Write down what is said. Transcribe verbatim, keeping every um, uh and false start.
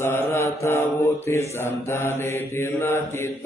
สารทวุฒิสันทาเนติลจิต